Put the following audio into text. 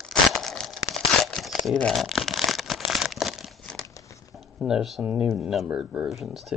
See that? And there's some new numbered versions too.